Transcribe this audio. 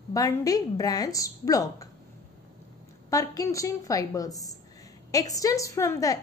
Bundle branch block. Purkinje fibers extends from the